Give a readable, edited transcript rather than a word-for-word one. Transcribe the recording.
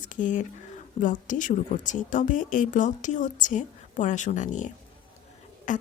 আজকের ব্লগটি শুরু করছি। তবে এই ব্লগটি হচ্ছে পড়াশোনা নিয়ে।